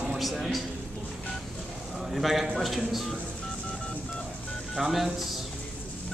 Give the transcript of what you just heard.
More sense. Anybody got questions? Comments?